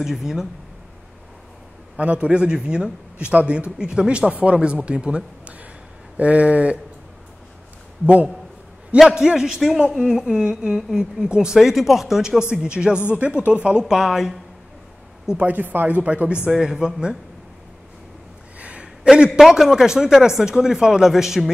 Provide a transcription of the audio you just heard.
Divina, a natureza divina que está dentro e que também está fora ao mesmo tempo, né? Bom, e aqui a gente tem um conceito importante que é o seguinte: Jesus o tempo todo fala o Pai, o Pai que faz, o Pai que observa, né? Ele toca numa questão interessante quando ele fala da vestimenta.